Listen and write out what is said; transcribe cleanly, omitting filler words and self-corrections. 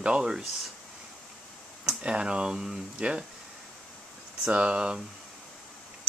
And yeah, it's.